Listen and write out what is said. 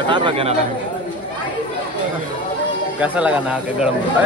कैसा लगा नहा के गरम?